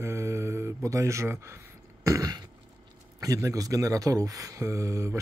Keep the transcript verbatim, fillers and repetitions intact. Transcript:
bodajże jednego z generatorów.